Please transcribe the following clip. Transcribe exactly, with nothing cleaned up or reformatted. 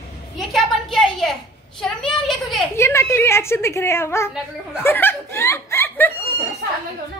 ये क्या बन के आई है? शर्म नहीं आ रही है तुझे? ये नकली रिएक्शन दिख रहे हैं अम्मा। नकली।